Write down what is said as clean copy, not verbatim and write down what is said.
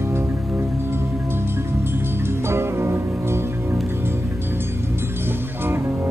(no speech)